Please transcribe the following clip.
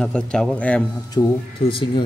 Các cháu, các em, các chú thư sinh.